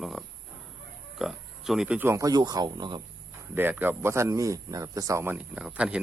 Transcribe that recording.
นะครับ ก็ช่วงนี้เป็นช่วงพายุเข้าเนาะครับ แดดกับว่าท่านมีนะครับจะเสามานี่นะครับท่านเห็น